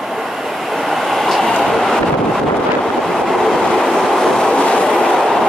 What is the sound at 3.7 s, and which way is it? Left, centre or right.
Vehicle, centre.